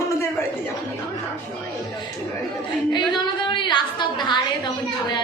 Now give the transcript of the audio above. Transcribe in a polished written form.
ননদের বাড়িতে যাব না, এই ননদের বাড়ি রাস্তার ধারে তখন চলে।